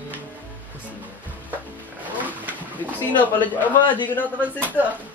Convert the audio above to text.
Kusina. May kusina pala dyan. Aba, di ko napansin to.